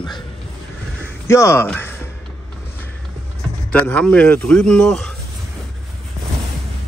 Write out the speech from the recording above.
Ja, dann haben wir hier drüben noch.